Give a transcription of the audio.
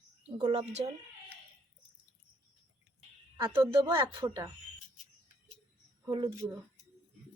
গোলাপ জল, আতর দেবো এক ফোঁটা, হলুদ গুঁড়ো।